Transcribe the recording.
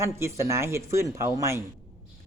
พันกฤษณาเฮ็ดฟืนเผาไม้